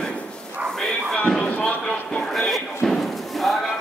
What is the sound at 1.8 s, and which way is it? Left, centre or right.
Clip-clop, centre.